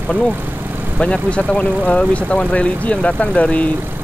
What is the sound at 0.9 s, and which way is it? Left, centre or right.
Speech, centre.